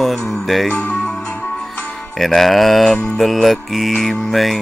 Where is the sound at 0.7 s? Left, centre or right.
Left.